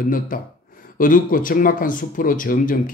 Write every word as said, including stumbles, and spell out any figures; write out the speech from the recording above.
건넜다. 어둡고 적막한 숲으로 점점.